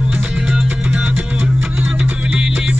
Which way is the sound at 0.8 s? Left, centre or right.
Right.